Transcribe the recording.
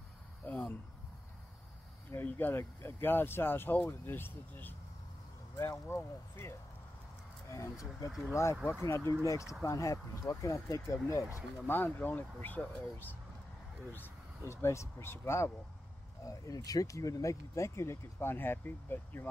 You got a God-sized hole that this round world won't fit. And so we go through life, what can I do next to find happiness? What can I think of next? And your mind's only for is basic for survival. It'll trick you into make you thinking it can find happy, but your